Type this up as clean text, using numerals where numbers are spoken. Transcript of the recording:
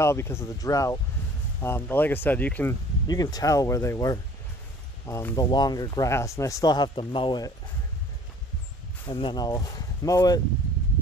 Because of the drought. But like I said, you can tell where they were. The longer grass, and I still have to mow it. And then I'll mow it.